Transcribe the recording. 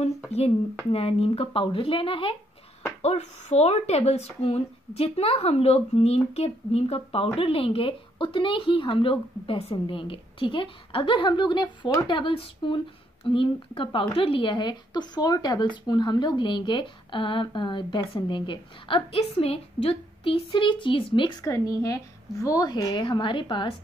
ये नीम का पाउडर लेना है और 4 टेबलस्पून जितना हम लोग नीम का पाउडर लेंगे उतने ही हम लोग बेसन लेंगे, ठीक है। अगर हम लोग ने 4 टेबलस्पून नीम का पाउडर लिया है तो 4 टेबलस्पून हम लोग लेंगे बेसन लेंगे। अब इसमें जो तीसरी चीज़ मिक्स करनी है वो है हमारे पास।